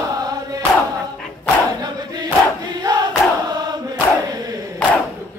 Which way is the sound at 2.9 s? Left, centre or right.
Right.